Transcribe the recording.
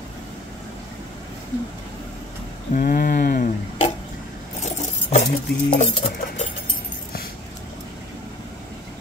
Very big.